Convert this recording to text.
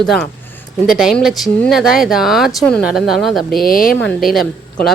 தான். இந்த டைமில் சின்னதாக ஏதாச்சும் ஒன்று நடந்தாலும் அது அப்படியே மண்டையில்.